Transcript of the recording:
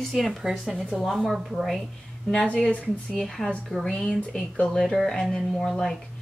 You see it in person, it's a lot more bright, and as you guys can see, it has greens, a glitter, and then more like